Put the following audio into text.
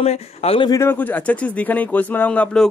में। अगले वीडियो में कुछ अच्छा चीज़ दिखाने की कोशिश बनाऊंगा आप लोगों।